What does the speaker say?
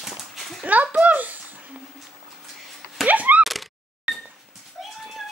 No pus.